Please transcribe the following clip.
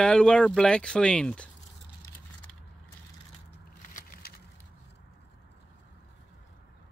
Delaware Black Flint.